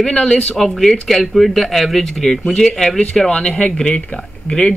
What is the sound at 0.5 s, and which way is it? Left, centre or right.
A man's voice, centre.